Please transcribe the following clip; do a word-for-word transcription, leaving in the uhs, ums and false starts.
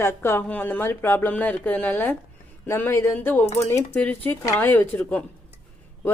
Stuck ஆகும். அந்த மாதிரி ப்ராப்ளம்லாம் இருக்கிறதுனால நம்ம இதை வந்து ஒவ்வொன்றையும் பிரித்து காய வச்சுருக்கோம்.